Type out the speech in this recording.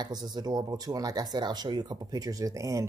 Michaels is adorable too. And like I said, I'll show you a couple pictures at the end.